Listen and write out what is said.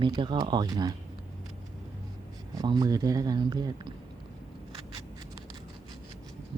ม็ดก็ออกอีกหน่อย วางมือด้วยแล้วกันเพื่อนๆ